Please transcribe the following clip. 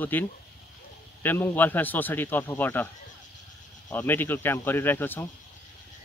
दिन पेम्बोङ welfare society तर्फबाट medical camp गरिरहेका छौँ।